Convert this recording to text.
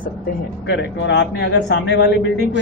सकते हैं। करेक्ट। और आपने अगर सामने वाली बिल्डिंग को